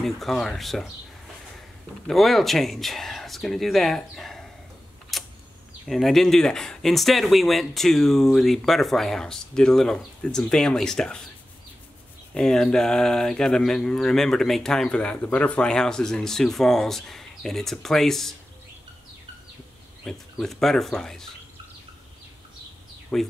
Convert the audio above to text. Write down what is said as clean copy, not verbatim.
New car, so the oil change. I was going to do that. And I didn't do that. Instead, we went to the butterfly house, did some family stuff. And I got to remember to make time for that. The butterfly house is in Sioux Falls, and it's a place with butterflies. We've